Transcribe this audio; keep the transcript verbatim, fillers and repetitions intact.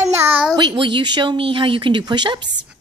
No. Wait, will you show me how you can do push-ups?